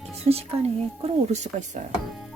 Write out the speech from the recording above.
순식간에 끓어오를 수가 있어요.